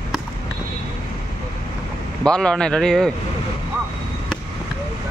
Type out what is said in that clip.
Ball loa nai, ready.